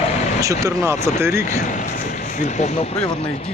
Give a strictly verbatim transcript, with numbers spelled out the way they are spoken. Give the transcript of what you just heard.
чотирнадцятий рік, він повноприводний.